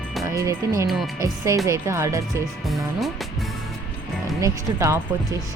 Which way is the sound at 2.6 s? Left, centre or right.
Centre.